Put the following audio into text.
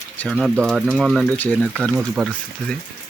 చాలా దారుణంగా ఉందండి చేనేత కార్మికుల పరిస్థితి.